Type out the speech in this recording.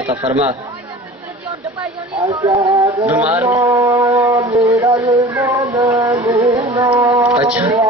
عطا فرما۔ بیمار؟ اچھا۔